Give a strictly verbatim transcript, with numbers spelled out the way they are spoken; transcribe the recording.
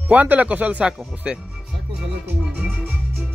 ¿Cuánto le costó el saco usted? El saco salió como...